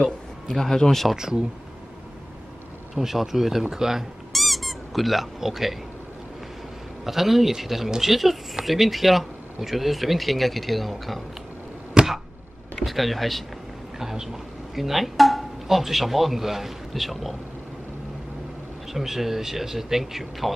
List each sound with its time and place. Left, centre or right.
0.5 s a man's voice: centre
1.1 s speech: centre
2.9 s speech: centre
4.3 s squeak: centre
7.1 s speech: centre
12.0 s chop: right
12.7 s speech: centre
13.9 s speech: centre
18.9 s speech: centre